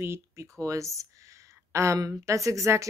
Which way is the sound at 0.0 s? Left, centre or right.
Right.